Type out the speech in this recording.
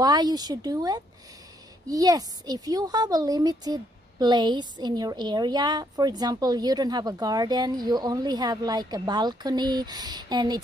Why you should do it? Yes, if you have a limited place in your area, for example, you don't have a garden, you only have like a balcony and it's